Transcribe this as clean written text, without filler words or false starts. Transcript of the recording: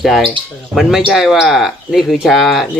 ใจ มันไม่ใช่ว่านี่คือชา